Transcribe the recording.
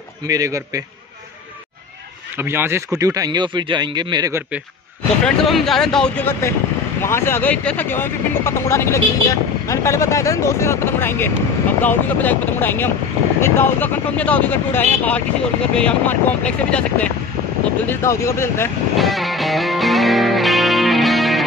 मेरे घर पे। अब यहाँ से स्कूटी उठाएंगे और फिर जाएंगे मेरे घर पे। तो फ्रेंड्स अब हम जा रहे हैं दाऊद के घर पे। वहाँ से आ गए, इतने थके हुए हैं, फिर भी इनको पतंग उड़ाने के लिए लगी है। मैंने पहले बताया था ना दोस्त के साथ पतंग उड़ाएंगे, अब दाऊद के घर पे जाकर पतंग उड़ाएंगे हम। नहीं दाऊद का कंफर्म नहीं, दाऊद के घर पे उड़ाएंगे, बाहर किसी और के घर पे या हमारे कॉम्प्लेक्स से भी जा सकते हैं। तो अब जल्दी से दाऊद के घर पे चलते हैं।